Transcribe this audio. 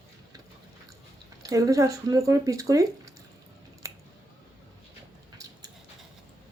এগুলো সব সুন্দর করে পিস করি।